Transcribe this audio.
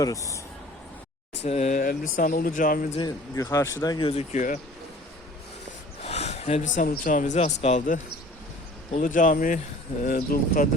Elbistan Ulu Camisi karşıda gözüküyor. Elbistan Ulu Camisi az kaldı. Ulu Cami Dulkadir.